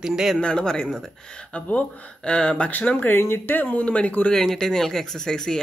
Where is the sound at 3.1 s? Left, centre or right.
Left.